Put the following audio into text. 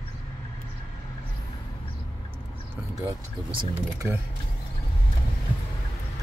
Thank God everything is okay.